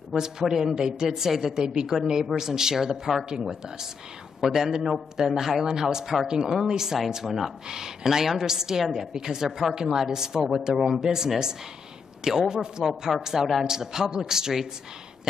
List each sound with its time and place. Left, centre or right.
0.2 s a woman's voice: centre
12.8 s speech: right
13.2 s a woman's voice: centre